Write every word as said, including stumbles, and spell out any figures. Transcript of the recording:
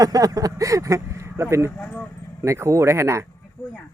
เราเป็น ในครู่ได้ฮะน่ะ คู่หยัง